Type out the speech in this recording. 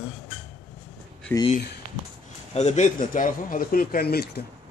في هذا بيتنا، تعرفوا هذا كله كان ملكنا.